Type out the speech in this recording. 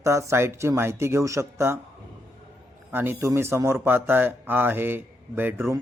साईटची माहिती घेऊ शकता. आणि तुम्ही समोर पाहताय, हा आहे बेडरूम.